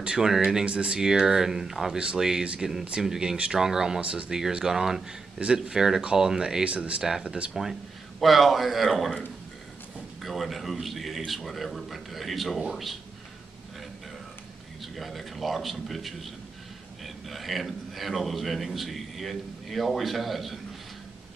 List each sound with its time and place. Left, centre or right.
0.0 s speech: centre
0.7 s speech: right
4.0 s speech: right
4.3 s speech: centre
6.6 s speech: right
7.0 s speech: centre
7.2 s speech: right
8.2 s a man's voice: centre
10.2 s a man's voice: centre
14.8 s a man's voice: centre